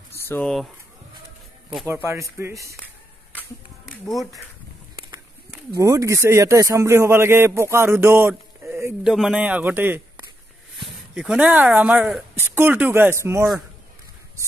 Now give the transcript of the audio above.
চ' বকৰ পাৰিছ পিৰিছ বহুত বহুত গিছে ইয়াতে এছেম্বলি হ'ব লাগে পকা ৰোডত একদম। মানে আগতে এইখনে আৰু আমাৰ স্কুলটো গাইছ মোৰ।